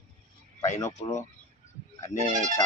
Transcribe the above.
పైనొప్పులు అన్నీ.